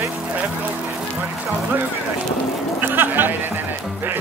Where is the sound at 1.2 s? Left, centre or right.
Right.